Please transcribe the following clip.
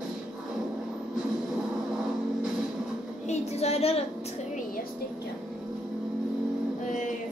Hittills har jag dödat tre stycken.